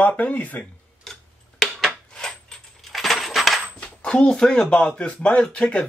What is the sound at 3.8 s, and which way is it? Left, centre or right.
Speech, centre.